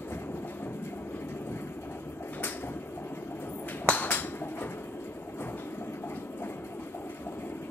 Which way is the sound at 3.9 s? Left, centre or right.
Left.